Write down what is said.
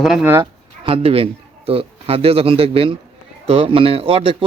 যখন আপনারা হাত দিবেন, তো হাত দিয়ে যখন দেখবেন তো মানে অর্ধেক।